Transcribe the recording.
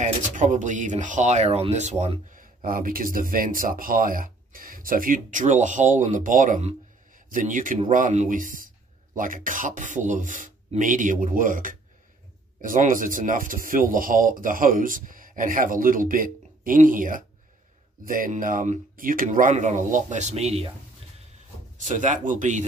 And it's probably even higher on this one because the vent's up higher. So if you drill a hole in the bottom, then you can run with like a cup full of media would work. As long as it's enough to fill the hose and have a little bit in here, then you can run it on a lot less media. So that will be the